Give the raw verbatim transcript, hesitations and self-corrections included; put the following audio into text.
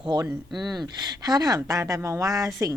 คน อืม ถ้าถามตาแต่มองว่าสิ่ง